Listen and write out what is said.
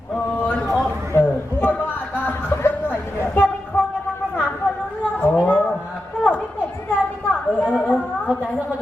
เออเนาะ เออ กูก็ว่าตามเขายังไงเนี่ย แกเป็นคนแกฟังภาษาคนรู้เรื่องใช่ไหมล่ะก็หลบพี่เป็ดฉันเดินไปก่อน เออเออเออเข้าใจแล้วเข้าใจ